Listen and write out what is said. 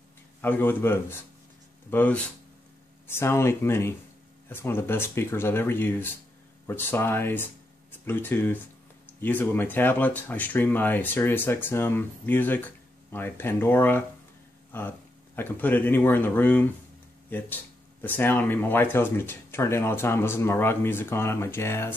I would go with the Bose. The Bose SoundLink Mini, that's one of the best speakers I've ever used for its size, its Bluetooth. I use it with my tablet. I stream my SiriusXM music, my Pandora. I can put it anywhere in the room. The sound, I mean, my wife tells me to turn it down all the time. I listen to my rock music on it, my jazz.